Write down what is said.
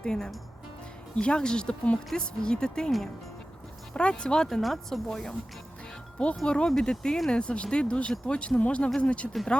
Дитини. Як же ж допомогти своїй дитині? Працювати над собою. По хворобі дитини завжди дуже точно можна визначити.